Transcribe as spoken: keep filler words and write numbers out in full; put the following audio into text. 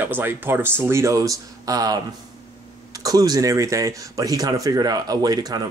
That was like part of Sellitto's um, clues and everything, but he kind of figured out a way to kind of